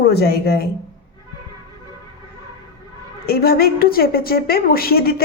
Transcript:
পুরো জায়গায়। এইভাবে একটু চেপে চেপে বসিয়ে দিতে।